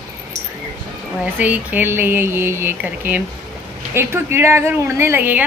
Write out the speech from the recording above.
वैसे ही खेल रही है ये करके। एक तो कीड़ा अगर उड़ने लगेगा।